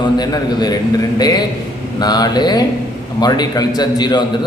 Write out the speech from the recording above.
வந்து என்ன இருக்குது? 2 2 4, மறுபடியும் கழிச்சா 0 வந்துடுது.